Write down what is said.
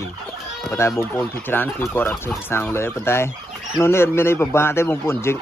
ប៉ុន្តែបងប្អូនភាគច្រើនគឺគាត់អត់ចេះភាសាអង់គ្លេសប៉ុន្តែក្នុងនេះអត់មានអីពិបាកទេបងប្អូនយើង។